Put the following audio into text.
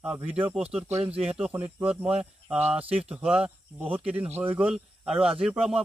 ভিডিঅ' প্ৰস্তুত কৰিম, যিহেতু শোণিতপুৰত মই শ্বিফ্ট হোৱা বহুত কেইদিন হৈ গ'ল। আৰু আজিৰ পৰা মই।